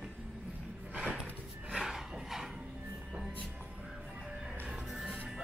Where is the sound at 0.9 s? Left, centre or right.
Right.